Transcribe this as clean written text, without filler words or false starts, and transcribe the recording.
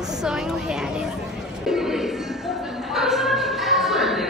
Sonho realizado.